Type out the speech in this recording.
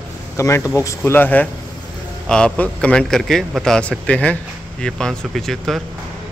Comment box खुला है, आप कमेंट करके बता सकते हैं। ये 575।